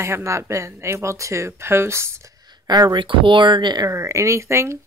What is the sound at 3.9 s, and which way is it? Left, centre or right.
Speech, right.